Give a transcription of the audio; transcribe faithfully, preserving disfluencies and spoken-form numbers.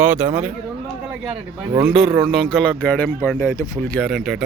అవుతా మరి? రెండు వంకల గ్యారంటీ. రెండు రెండు వంకల గాడెం బండి అయితే ఫుల్ గ్యారెంటీ అట.